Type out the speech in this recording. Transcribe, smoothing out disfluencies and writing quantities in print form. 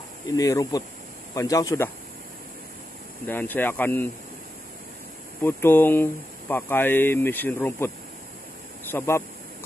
Ini rumput panjang sudah. Dan saya akan potong pakai mesin rumput. Sebab